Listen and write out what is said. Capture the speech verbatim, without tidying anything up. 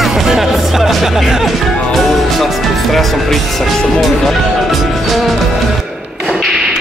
Au, sad sam pod stresom, pritisak, sad moram da...